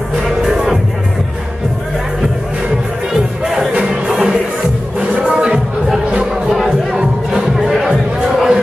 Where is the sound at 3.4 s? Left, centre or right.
Centre.